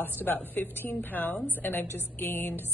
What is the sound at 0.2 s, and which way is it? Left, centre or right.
A woman's voice, left.